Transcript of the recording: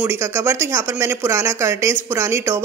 का कवर। तो यहाँ पर मैंने पुराना कर्टेन्स, पुरानी टॉवल।